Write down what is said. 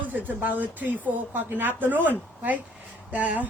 It's about 3, 4 o'clock in the afternoon, right? The